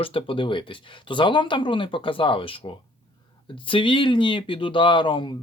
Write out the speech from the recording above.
Можете подивитись. То загалом там руни показали, що цивільні під ударом.